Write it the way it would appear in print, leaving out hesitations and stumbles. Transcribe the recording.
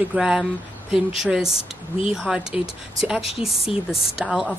Instagram, Pinterest, We Heart It, to actually see the style of